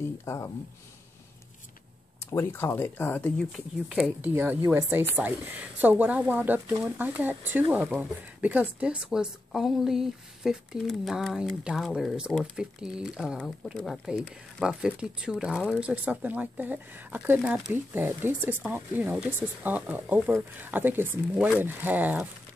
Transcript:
The what do you call it? The UK, the USA site. So what I wound up doing, I got two of them because this was only $59 or 50, what did I pay? About $52 or something like that. I could not beat that. This is all, you know, this is over, I think it's more than half.